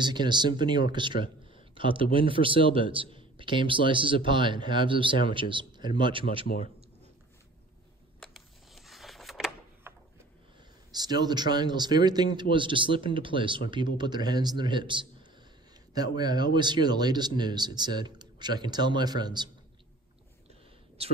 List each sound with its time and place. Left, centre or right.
0.0 s a man's voice: centre
8.2 s a sound: centre
10.9 s a man's voice: centre